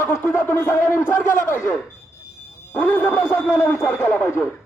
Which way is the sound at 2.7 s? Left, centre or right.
Left.